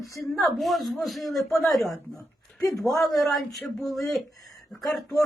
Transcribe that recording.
Навоз возили понарядно. Підвали раніше були, картошку.